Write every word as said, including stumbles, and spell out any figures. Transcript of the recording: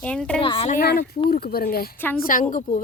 ஒரு அழகான பூ இருக்கு பாருங்க, சங்கு பூ.